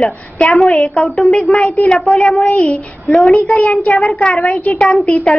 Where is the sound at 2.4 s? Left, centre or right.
Left.